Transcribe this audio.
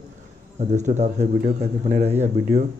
और दोस्तों तो आप सभी वीडियो के अंदर बने रहिए। वीडियो।